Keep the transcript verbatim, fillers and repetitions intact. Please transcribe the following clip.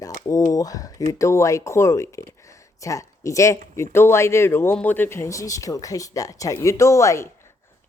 오, 유도와이 코로이드. 자, 이제 유도와이를 로봇 모드 변신시켜 보겠습니다. 자, 유도와이.